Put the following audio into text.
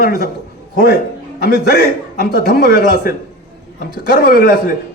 सांगतो, होय, आम्ही जरी आमचा धम्म वेगळा असेल, आमचे कर्म वेगळे असले.